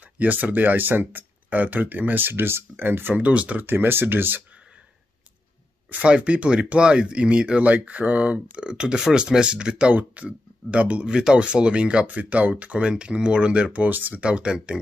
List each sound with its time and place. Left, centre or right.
0.2 s speech: right
3.2 s speech: right
3.6 s speech: right
5.9 s speech: right
9.9 s speech: right
12.8 s speech: centre
13.8 s speech: right
14.2 s speech: centre